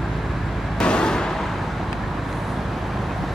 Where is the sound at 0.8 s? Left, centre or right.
Left.